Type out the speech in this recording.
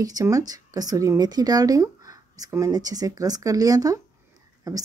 1 चम्मच कसूरी मेथी डाल रही हूँ। इसको मैंने अच्छे से क्रश कर लिया था। अब।